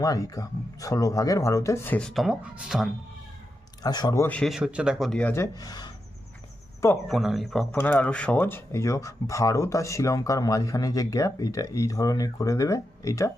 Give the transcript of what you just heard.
স্থলভাগের ভারতের শেষতম স্থান। আর সর্বশেষ হচ্ছে দেখো দেওয়া আছে পক প্রণালী। পক প্রণালী আরও সহজ, এই যে ভারত আর শ্রীলঙ্কার মাঝখানে যে গ্যাপ, এটা এই ধরনের করে দেবে, এটা।